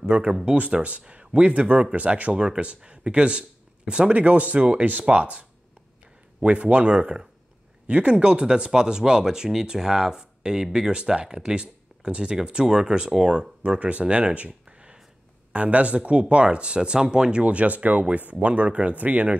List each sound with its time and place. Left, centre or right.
0.5 s speech: right
2.3 s speech: right
13.7 s speech: right
15.5 s speech: right
18.9 s speech: right